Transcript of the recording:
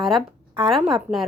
આરામ આપનારા.